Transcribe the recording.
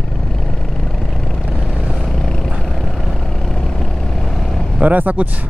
और ऐसा कुछ।